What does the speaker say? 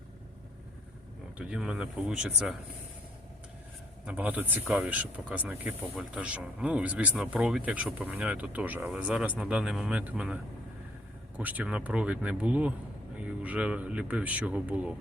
Тоді в мене вийде набагато цікавіші показники по вольтажу. Ну, звісно, провід, якщо поміняю, то теж. Але зараз на даний момент у мене коштів на провід не було і вже ліпив, з чого було.